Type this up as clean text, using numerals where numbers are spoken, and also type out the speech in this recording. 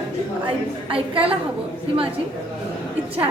ऐकायला हवं ही माझी इच्छा.